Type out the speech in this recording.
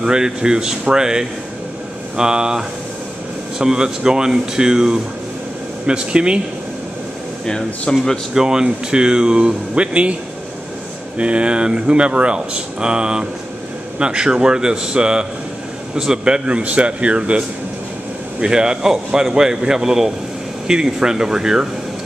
Ready to spray. Some of it's going to Miss Kymmie, and some of it's going to Whitney, and whomever else. Not sure where this, this is a bedroom set here that we had. Oh, by the way, we have a little heating friend over here.